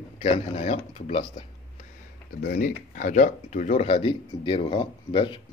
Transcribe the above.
كان هنايا في بلاصته. تبعوني، حاجة toujours هادي ديروها باش.